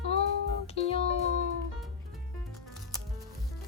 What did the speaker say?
귀여워.